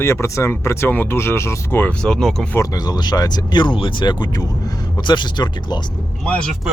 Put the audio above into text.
При цьому дуже жорсткою, все одно комфортною залишається і рулиться як утюг. Оце в шестерки класно. Майже впевнений.